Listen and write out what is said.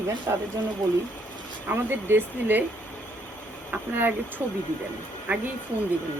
তাদের জন্য বলি, আমাদের ড্রেস নিলে আপনারা আগে ছবি দিবেন, আগেই ফোন দিবেন।